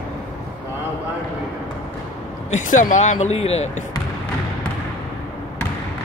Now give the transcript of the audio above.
No, I ain't believe that. He's talking about I ain't believe that.